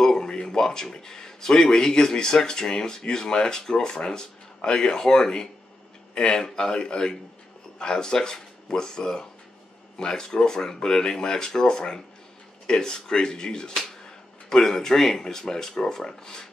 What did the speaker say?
Over me and watching me. So anyway, he gives me sex dreams using my ex-girlfriends. I get horny, and I have sex with my ex-girlfriend, but it ain't my ex-girlfriend. It's Crazy Jesus. But in the dream, it's my ex-girlfriend.